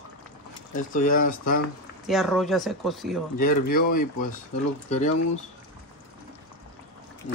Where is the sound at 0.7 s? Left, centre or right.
Left.